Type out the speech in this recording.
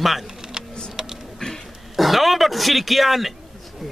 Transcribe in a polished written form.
Imani. Naomba tushirikiane.